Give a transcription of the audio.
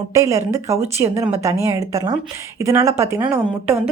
முட்டையிலேருந்து கவுச்சி வந்து நம்ம தனியாக எடுத்துடலாம். இதனால் பார்த்திங்கன்னா நம்ம முட்டை வந்து